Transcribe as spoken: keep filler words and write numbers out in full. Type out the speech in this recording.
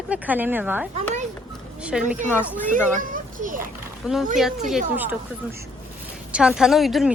Ve kalemi var. Ama Şöyle Mickey Mouse'lusu da var. Ki. Bunun fiyatı yetmiş dokuzmuş. Çantana uydurmuyor.